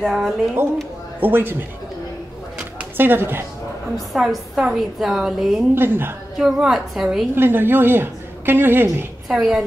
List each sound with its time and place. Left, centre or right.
0.0 s a woman's voice: centre
1.2 s a man's voice: right
2.8 s speech: right
4.2 s a woman's voice: centre
5.8 s a woman's voice: right
6.3 s a woman's voice: centre
7.3 s a woman's voice: right
9.3 s a woman's voice: centre